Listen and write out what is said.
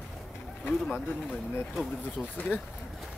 여기도 만드는 거 있네. 또 우리도 저거 쓰게?